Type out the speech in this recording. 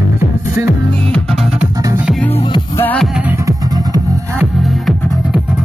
Trust in me, and you will find.